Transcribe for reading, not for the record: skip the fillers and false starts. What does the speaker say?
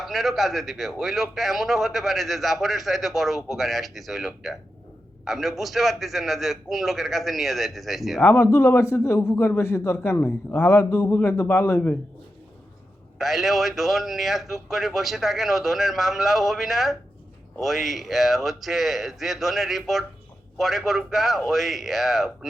আপনারও কাজে দিবে। ওই লোকটা এমনও হতে পারে যে জাফরের চাইতে বড় উপকারে আসতেছে ওই লোকটা। আপনি বুঝতে পারতেছেন না যে কোন লোকের কাছে নিয়ে যাইতে চাইছি আমি। আমার দুলাভাইয়ের সাথে উপকার বেশি দরকার নেই, হালার দু উপকার তো ভালো হইবে। তাইলে ওই ধন নিয়ে চুপ করে বসে থাকেন, ও ধনের মামলাও হবি না। ওই হচ্ছে যে ধনের রিপোর্ট পরে করুক গা, ওই।